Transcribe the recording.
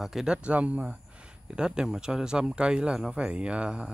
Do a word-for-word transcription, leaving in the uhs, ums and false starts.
Cái đất giâm, cái đất để mà cho giâm cây là nó phải.